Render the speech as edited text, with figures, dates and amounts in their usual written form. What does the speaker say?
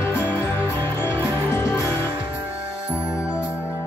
(no speech)